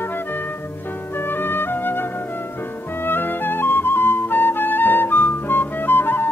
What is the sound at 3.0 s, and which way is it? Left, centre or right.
Flute, left.